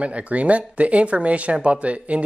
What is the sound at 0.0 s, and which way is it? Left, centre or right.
Speech, right.